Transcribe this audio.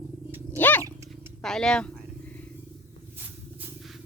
ยังไปแล้ว